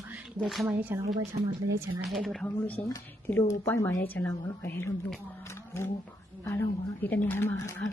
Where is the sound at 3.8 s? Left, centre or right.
Left.